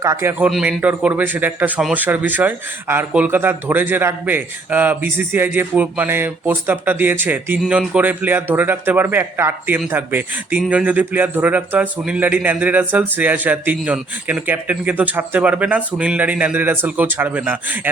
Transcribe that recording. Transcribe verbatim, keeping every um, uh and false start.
কাকে এখন মেন্টর করবে সেটা একটা সমস্যার বিষয়। আর কলকাতা ধরে যে রাখবে, বিসিসিআই যে মানে প্রস্তাবটা দিয়েছে, তিনজন করে প্লেয়ার ধরে রাখতে পারবে, একটা আরটিএম থাকবে। তিনজন যদি প্লেয়ার ধরে রাখতে হয়, সুনীল নারিন, অ্যান্দ্রে রাসেল, শ্রেয়াস আয়ার, তিনজন। কেন ক্যাপ্টেনকে তো ছাড়তে পারবে না, সুনীল নারিন, অ্যান্দ্রে রাসেলকেও ছাড়বে না।